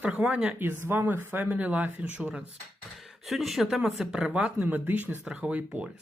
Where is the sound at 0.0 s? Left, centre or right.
Centre.